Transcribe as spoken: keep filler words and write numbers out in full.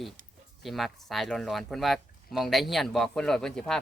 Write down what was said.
ที่มักสายหลอนๆเพิ่นว่าหมองได้เฮียนบอกเพิ่นโลดเพิ่นสิพา